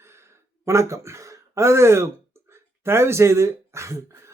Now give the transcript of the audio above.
வணக்கம். அதாவது தயவு செய்து.